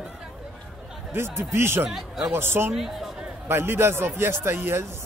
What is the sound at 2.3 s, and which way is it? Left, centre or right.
Speech, right.